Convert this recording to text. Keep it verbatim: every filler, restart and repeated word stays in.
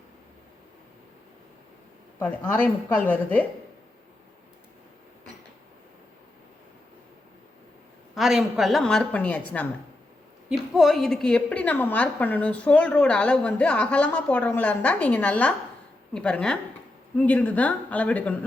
ஆறே முக்கால் வருது. ஆறே முக்காலில் மார்க் பண்ணியாச்சு நம்ம. இப்போது இதுக்கு எப்படி நம்ம மார்க் பண்ணணும்? ஷோல்டரோட அளவு வந்து அகலமாக போடுறவங்களா இருந்தால் நீங்கள் நல்லா இங்கே பாருங்கள், இங்கிருந்து தான் அளவு எடுக்கணும்.